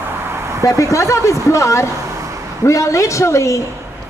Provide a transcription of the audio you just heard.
But because of his blood, we are literally